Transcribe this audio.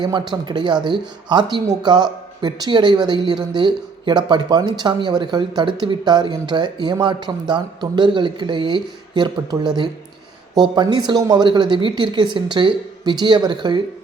ஏமாற்றம் கிடையாது. அதிமுக வெற்றியடைவதிலிருந்து எடப்பாடி பழனிசாமி அவர்கள் தடுத்துவிட்டார் என்ற ஏமாற்றம்தான் தொண்டர்களுக்கிடையே ஏற்பட்டுள்ளது. ஓ பன்னீர்செல்வம் அவர்களது வீட்டிற்கே சென்று விஜய் அவர்கள்.